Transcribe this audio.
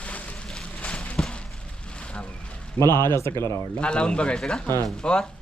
हा बघा. मला हा जास्त कलर आवडला. हा लावून बघायचं का? हां. पवार.